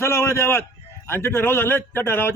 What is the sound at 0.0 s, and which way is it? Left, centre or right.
A man's voice, left.